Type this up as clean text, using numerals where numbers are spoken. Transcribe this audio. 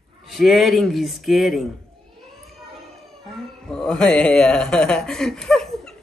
Sharing is caring. Oh, yeah.